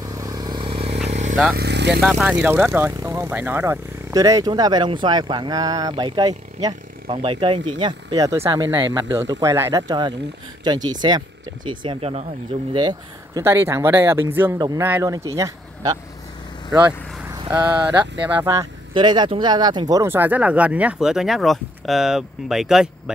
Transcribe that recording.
Đó, điện ba pha thì đầu đất rồi, không phải nói rồi. Từ đây chúng ta về Đồng Xoài khoảng 7 cây nhá, khoảng 7 cây anh chị nhá. Bây giờ tôi sang bên này mặt đường tôi quay lại đất cho anh chị xem, cho nó hình dung dễ. Chúng ta đi thẳng vào đây là Bình Dương, Đồng Nai luôn anh chị nhá. Đó. Rồi, đó, điện ba pha. Từ đây ra chúng ta ra thành phố Đồng Xoài rất là gần nhá, vừa tôi nhắc rồi, 7 cây.